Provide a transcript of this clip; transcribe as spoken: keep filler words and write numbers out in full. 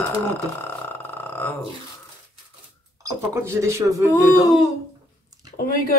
Trop longtemps. Oh, par contre, j'ai des cheveux dedans. Oh my god.